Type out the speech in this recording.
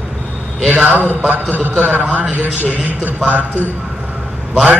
ஏதாவது ஒரு 10 துக்ககரமான நிகழ்ச்சியை இணைத்து பார்த்து.